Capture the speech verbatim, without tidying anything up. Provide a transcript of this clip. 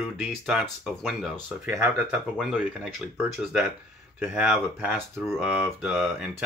These types of windows. So if you have that type of window, you can actually purchase that to have a pass-through of the antenna.